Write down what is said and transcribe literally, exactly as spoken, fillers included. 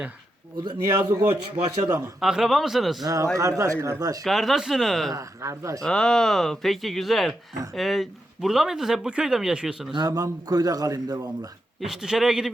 O da Niyazi Koç, bahçe adamı. Akraba mısınız? Ha, kardeş, kardeş. Kardeşsiniz. Ha, kardeş. Aa, peki güzel. Ee, burada mıydınız hep bu köyde mi yaşıyorsunuz? Ha, ben bu köyde kalayım devamlı. Hiç dışarıya gidip